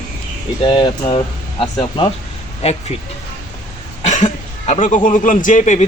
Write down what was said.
এটা আপনার আছে আপনার 1 ফিট। আপনার কখনো দেখলাম যে পাইপে।